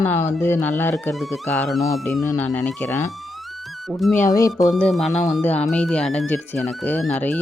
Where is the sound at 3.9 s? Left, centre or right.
Centre.